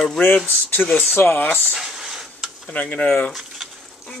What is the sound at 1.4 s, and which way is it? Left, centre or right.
Speech, left.